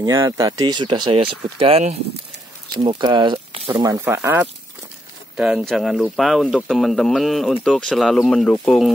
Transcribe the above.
Tadi sudah saya sebutkan, semoga bermanfaat dan jangan lupa untuk teman-teman untuk selalu mendukung.